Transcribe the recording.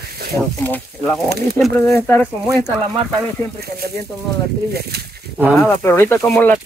Pero como el ajonjolí siempre debe estar como esta, la mata ve siempre que el viento no la trilla. Parada, pero ahorita como la